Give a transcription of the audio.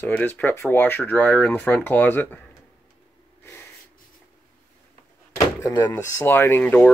So it is prepped for washer dryer in the front closet. And then the sliding door.